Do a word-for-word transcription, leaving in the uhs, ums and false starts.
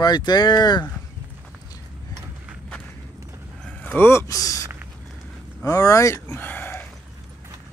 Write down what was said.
Right there. Oops. All right.